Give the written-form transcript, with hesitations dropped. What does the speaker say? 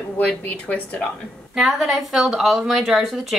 Would be twisted on. Now that I've filled all of my jars with